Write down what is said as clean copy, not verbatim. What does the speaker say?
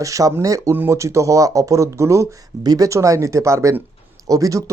সামনে উন্মোচিত হওয়া অপরাধগুলো বিবেচনায় নিতে পারবেন। অভিযুক্ত।